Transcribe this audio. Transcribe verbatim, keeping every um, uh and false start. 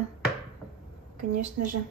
Конечно же.